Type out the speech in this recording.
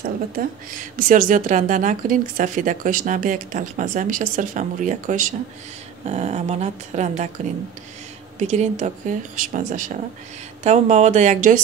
البته بسیار زیاد رنده نکنین که سفیدکایش نبه، یک تلخ مزه می‌شه. صرف امور یکایش امانت رنده کنین، بگیرین تا که خوشمزه شوه. تمام مواد یک جای.